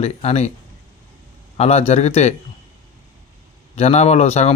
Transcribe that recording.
అని, అలా జరిగితే జనాభాలో సగం.